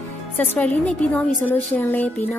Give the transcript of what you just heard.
Subscribe လေးနှိပ်ပြီးသွားပြီဆိုလို့ရှိရင်လည်းဘေးနား